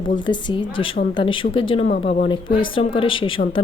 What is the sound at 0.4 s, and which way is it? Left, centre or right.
A woman's voice, left.